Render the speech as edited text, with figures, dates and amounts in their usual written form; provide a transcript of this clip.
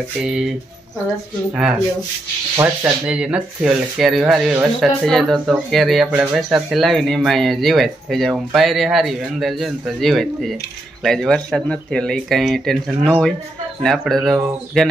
બાકી હા, વરસાદ હજી નથી થયો એટલે કેરી સારી હોય. વરસાદ થઈ જાય તો કેરી આપણે વરસાદથી લાવીને એમાં અહીંયા જીવાત થઈ જાય. હું પાયરે સારી હોય, અંદર જોઈએ ને તો જીવાત થઈ જાય. એટલે હજી વરસાદ નથી એટલે એ કાંઈ ટેન્શન ન હોય. ને આપણે તો જેને.